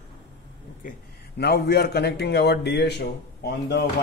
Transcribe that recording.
Okay, now we are connecting our DSO on the